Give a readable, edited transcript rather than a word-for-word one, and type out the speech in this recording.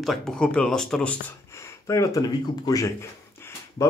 Tak pochopil na starost tadyhle ten výkup kožek.